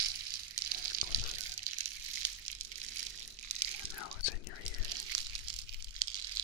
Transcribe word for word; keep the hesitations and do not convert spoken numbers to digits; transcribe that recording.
And closer. And now it's in your ear.